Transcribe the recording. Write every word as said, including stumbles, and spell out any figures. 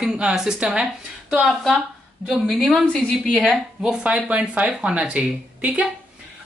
System है, तो आपका जो minimum C G P A है वो five point five होना चाहिए, ठीक है।